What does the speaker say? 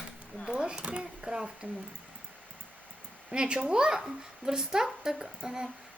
В дошки крафтимо. Не, чого верстак так?